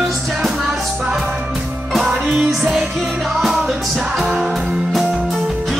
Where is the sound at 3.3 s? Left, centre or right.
Centre.